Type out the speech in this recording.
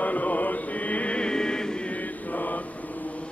Καλοσύνης αυτού.